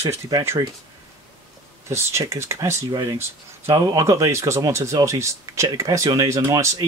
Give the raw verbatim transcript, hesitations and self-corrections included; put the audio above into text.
fifty battery. Just check its capacity ratings. So I got these because I wanted to obviously check the capacity on these, a nice